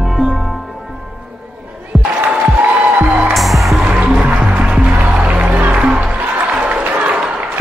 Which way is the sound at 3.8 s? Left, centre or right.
Right.